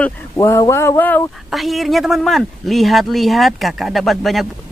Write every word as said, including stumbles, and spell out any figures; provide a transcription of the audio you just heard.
Wow, wow, wow. Akhirnya teman-teman, lihat-lihat kakak dapat banyak.